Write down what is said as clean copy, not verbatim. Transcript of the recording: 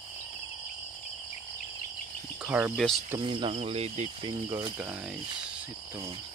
Harvest kami ng lady finger, guys. Ito.